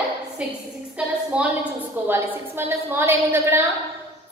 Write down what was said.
6. 6 కన్నా స్మాల్ ని చూసుకోవాలి. 6 కన్నా స్మాల్ ఏముంది అక్కడ?